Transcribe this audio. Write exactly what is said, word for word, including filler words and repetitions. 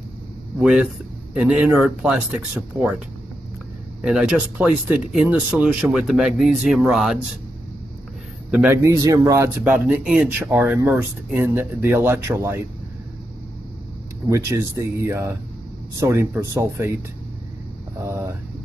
With an inert plastic support. And I just placed it in the solution with the magnesium rods. The magnesium rods, about an inch, are immersed in the electrolyte, which is the uh, sodium persulfate uh,